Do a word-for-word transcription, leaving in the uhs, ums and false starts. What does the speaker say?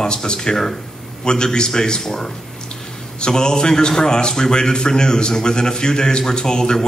Hospice care. Would there be space for her? So with all fingers crossed, we waited for news, and within a few days were told there